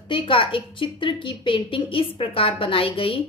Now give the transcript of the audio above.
का एक चित्र की पेंटिंग इस प्रकार बनाई गई।